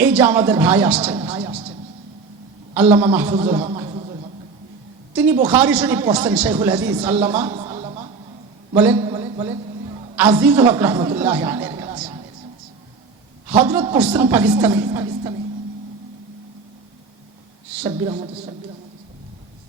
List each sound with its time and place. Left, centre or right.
0.0 s a man's voice: centre
1.2 s music: right
3.0 s a man's voice: centre
3.3 s a man's voice: centre
5.1 s a man's voice: centre
7.4 s a sound: centre
10.2 s a man's voice: centre
13.5 s a man's voice: centre
17.8 s a man's voice: centre